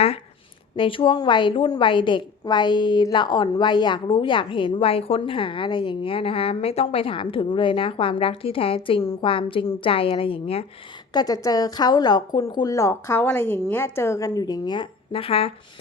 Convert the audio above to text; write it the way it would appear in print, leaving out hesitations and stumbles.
ในช่วงวัยรุ่นวัยเด็กวัยละอ่อนวัยอยากรู้อยากเห็นวัยค้นหาอะไรอย่างเงี้ยนะคะไม่ต้องไปถามถึงเลยนะความรักที่แท้จริงความจริงใจอะไรอย่างเงี้ยก็จะเจอเขาหลอกคุณคุณหลอกเขาอะไรอย่างเงี้ยเจอกันอยู่อย่างเงี้ยนะคะ